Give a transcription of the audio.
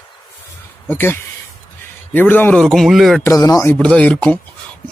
Okay, இப்படி தான் bro இருக்கும். முள் வெட்டுறதுனா இப்படி தான் இருக்கும்.